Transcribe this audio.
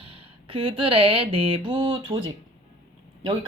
그들의 내부 조직. 여기.